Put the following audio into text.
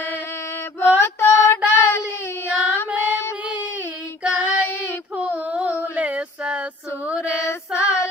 वो तो डलिया में भी कई फूल ससुर।